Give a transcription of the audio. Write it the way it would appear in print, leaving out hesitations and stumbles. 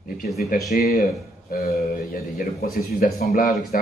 Les pièces détachées, il y a le processus d'assemblage, etc.